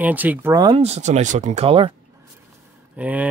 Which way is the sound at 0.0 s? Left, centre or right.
Centre.